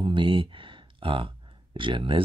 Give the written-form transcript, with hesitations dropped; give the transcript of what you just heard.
A že.